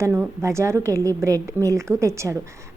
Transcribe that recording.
అతను బజారుకెళ్ళి bread, milk తెచ్చాడు.